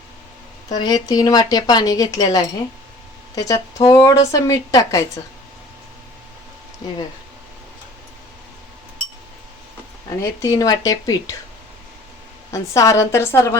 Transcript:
तर हे 3 वाटे पाणी घेतलेलं आहे, त्याच्यात थोडंसं मीठ टाकायचं. हे बघा. आणि हे 3 वाटे पीठ आणि सारण तर सर्व.